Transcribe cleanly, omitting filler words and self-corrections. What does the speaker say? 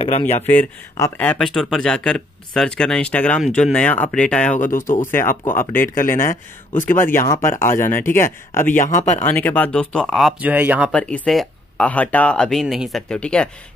या फिर आप ऐप स्टोर पर जाकर सर्च करना इंस्टाग्राम, जो नया अपडेट आया होगा दोस्तों उसे आपको अपडेट कर लेना है। उसके बाद यहाँ पर आ जाना है, ठीक है। अब यहाँ पर आने के बाद दोस्तों आप जो है यहाँ पर इसे हटा अभी नहीं सकते हो, ठीक है।